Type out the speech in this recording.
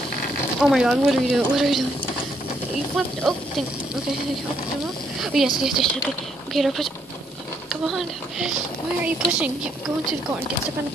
Oh my god, what are you doing? What are you doing? You flipped. Oh, dang. Okay, help him up. Oh, yes, yes, yes, okay. Okay, they're pushing. Come on. Why are you pushing? Yeah, go into the corner. Get stuck on the